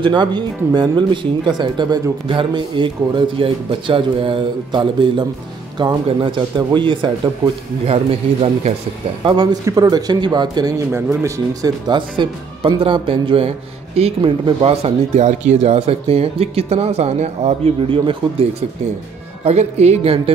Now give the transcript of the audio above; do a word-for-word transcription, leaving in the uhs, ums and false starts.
जनाब ये एक मैनुअल मशीन का सेटअप है जो घर में एक औरत या एक बच्चा जो है तालिब इल्म काम करना चाहता है वो ये सेटअप को घर में ही रन कर सकता है। अब हम इसकी प्रोडक्शन की बात करेंगे। मैनुअल मशीन से दस से पंद्रह पेन जो है एक मिनट में बासानी तैयार किए जा सकते हैं। ये कितना आसान है आप ये वीडियो में ख़ुद देख सकते हैं। अगर एक घंटे।